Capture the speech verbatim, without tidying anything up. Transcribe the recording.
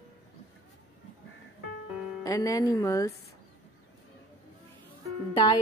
And animals died.